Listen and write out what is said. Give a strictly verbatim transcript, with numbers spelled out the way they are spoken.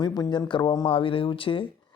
ભૂમિપૂજન કરવામાં આવી રહ્યું છે.